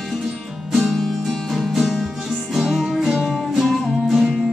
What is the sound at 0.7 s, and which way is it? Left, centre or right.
Music, centre.